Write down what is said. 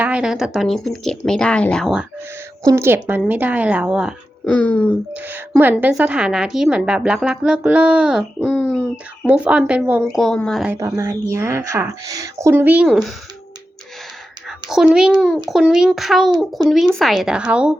ได้นะ แต่ตอนนี้คุณเก็บไม่ได้แล้วอะ คุณเก็บมันไม่ได้แล้วอะ เหมือนเป็นสถานะที่เหมือนแบบรักๆเลิกๆ move on เป็นวงกลมอะไรประมาณนี้ค่ะ คุณวิ่ง คุณวิ่งเข้า คุณวิ่งใส่แต่เขา